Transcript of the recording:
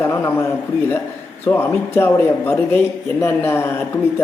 நம்ம புரியல. ஸோ அமித்ஷாவுடைய வருகை என்னென்ன அட்டுழித்த.